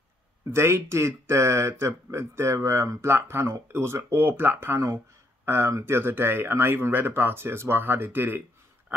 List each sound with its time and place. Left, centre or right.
0.5 s speech: right